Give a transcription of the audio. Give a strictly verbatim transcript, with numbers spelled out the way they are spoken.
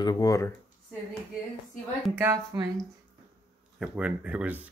The water. So the see what calf went. It went. It was.